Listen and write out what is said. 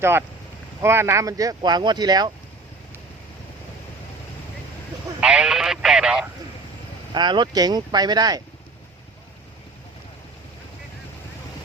จอด เพราะว่าน้ำมันเยอะกว่างวดที่แล้ว เอารถจอดเหรอ รถเก๋งไปไม่ได้